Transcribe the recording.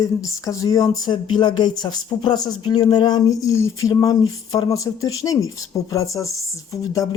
Skazujące Billa Gatesa, współpraca z bilionerami i firmami farmaceutycznymi, współpraca z